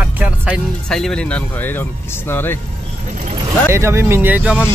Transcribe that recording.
চাৰিআলি পালি নামঘৰ, এইদম কৃষ্ণ দেই। এইটো আমাৰ।